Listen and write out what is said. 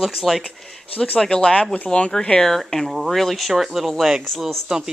She looks like a lab with longer hair and really short little legs, little stumpy.